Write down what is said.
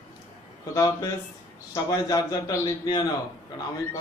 খোদা হাফেজ। সবাই যার যারটা লিভ নিয়ে নাও, কারণ আমি।